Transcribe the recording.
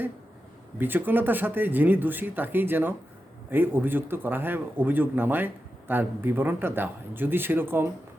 বিচক্ষণতার সাথে যিনি দোষী তাকেই যেন এই অভিযুক্ত করা হয়, অভিযোগ নামায় তার বিবরণটা দেওয়া হয়। যদি সেরকম